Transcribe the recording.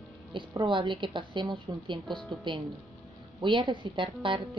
Es probable que pasemos un tiempo estupendo. Voy a recitar parte.